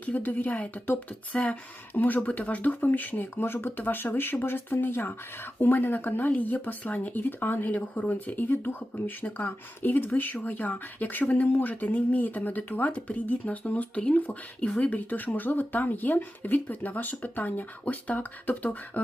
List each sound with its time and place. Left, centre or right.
0.0 s speech: left
3.4 s speech: left